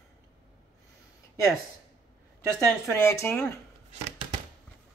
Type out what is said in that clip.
Yes. Just Dance 2018.